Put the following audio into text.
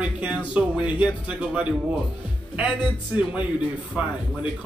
Americans. So we're here to take over the world. Anything when you define, when they come.